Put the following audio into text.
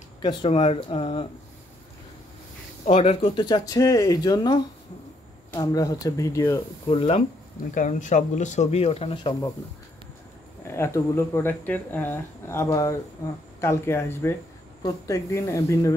Customer order করতে চাচ্ছে, এই জন্য আমরা হচ্ছে ভিডিও করলাম, কারণ সবগুলো ছবি ওঠানো সম্ভব না এতগুলো প্রোডাক্টের। আবার কালকে আসবে, প্রত্যেক দিন ভিন্ন।